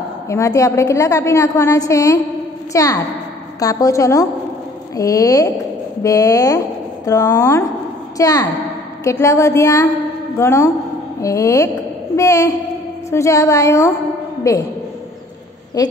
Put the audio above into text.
એમાંથી આપણે કેટલા કાપી નાખવાના છે? 4. કાપો ચલો. 1, 2, 3, 4. કેટલા વધ્યા? ગણો. 1, 2. શું જવાબ આવ્યો? 2. એ.